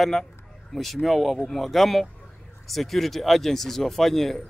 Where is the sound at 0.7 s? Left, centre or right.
Centre.